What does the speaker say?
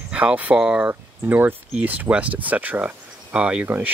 how far north, east, west, etc. You're going to